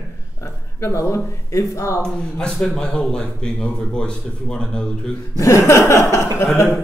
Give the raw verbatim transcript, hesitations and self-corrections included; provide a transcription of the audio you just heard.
Uh, got another one. If um, I spent my whole life being overvoiced, if you want to know the truth. I live.